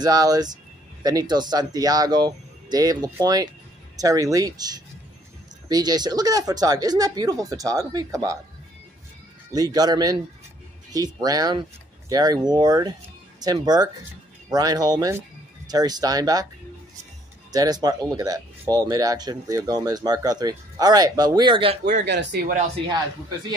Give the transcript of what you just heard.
Gonzalez, Benito Santiago, Dave LaPointe, Terry Leach, BJ. Look at that photography. Isn't that beautiful photography? Come on. Lee Gutterman, Keith Brown, Gary Ward, Tim Burke, Brian Holman, Terry Steinbach, Dennis Mark. Oh, look at that. Ball mid-action. Leo Gomez, Mark Guthrie. All right, but we are gonna see what else he has because he